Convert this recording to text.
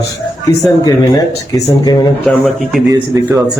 Kitchen ক্যাবিনেটটা আমরা কি কি দিয়েছি দেখতে পাচ্ছেন।